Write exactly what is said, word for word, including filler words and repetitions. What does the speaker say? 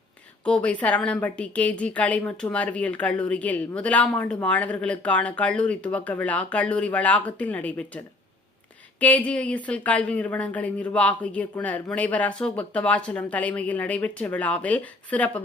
Kovai Saravanampatti KG கலை மற்றும் அறிவியல் கல்லூரியில் முதலாம் ஆண்டு மாணவர்களுக்கான கல்லூரி துவக்க விழா கல்லூரி வளாகத்தில் நடைபெற்றது. கேஜிஐஎஸ்எல் கல்வி நிறுவனங்களின் நிர்வாக இயக்குநர் முனைவர் அசோக் பக்தவாச்சலம் தலைமையில் நடைபெற்ற விழாவில் சிறப்பு.